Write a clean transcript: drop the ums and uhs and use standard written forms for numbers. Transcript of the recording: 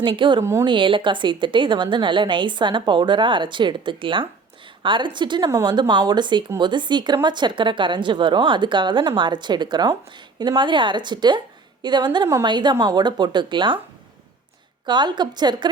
இன்றைக்கி ஒரு 3 ஏலக்காய் சேர்த்துட்டு இதை வந்து நல்லா நைஸான பவுடராக அரைச்சி எடுத்துக்கலாம். அரைச்சிட்டு நம்ம வந்து மாவோடு சேர்க்கும்போது சீக்கிரமாக சர்க்கரை கரைஞ்சி வரும். அதுக்காக தான் நம்ம அரைச்சி எடுக்கிறோம். இந்த மாதிரி அரைச்சிட்டு இதை வந்து நம்ம மைதா மாவோடு போட்டுக்கலாம். 1/4 கப் சர்க்கரை.